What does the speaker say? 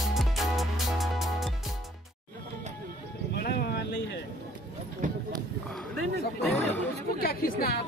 बड़ा नहीं है। उसको क्या खींचना है?